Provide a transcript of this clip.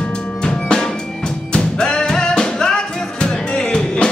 Bad luck is killing me.